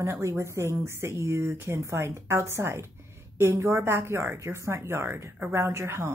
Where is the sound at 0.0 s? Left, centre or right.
Right.